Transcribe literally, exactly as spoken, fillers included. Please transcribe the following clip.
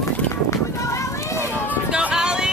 Go, Allie!